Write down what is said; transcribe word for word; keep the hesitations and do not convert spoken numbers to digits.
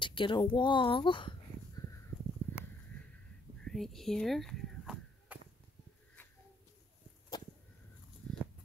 To get a wall right here.